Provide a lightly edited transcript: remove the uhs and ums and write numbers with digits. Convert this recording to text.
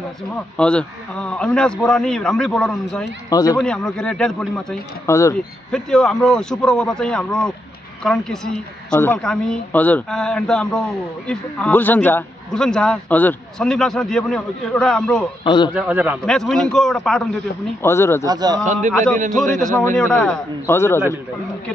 हजुर। अविनाश बोरा नि राम्रै बोलर हुनुहुन्छ है। त्यो पनि हाम्रो के अरे डेथ बोलिङमा चाहिँ। हजुर। फेरि त्यो हाम्रो सुपर ओभरमा चाहिँ हाम्रो करण केसी, सुपाल कामी, हजुर, एन्ड हाम्रो if Gulsan Jha, Gulsan Jha, हजुर, सन्दीप लामिछाने दिए पनि एउटा हाम्रो हजुर म्याच विनिङको एउटा पार्ट हुन्थ्यो त्यो पनि। हजुर हजुर। आज थोरै त्यसमा पनि एउटा हजुर हजुर। के।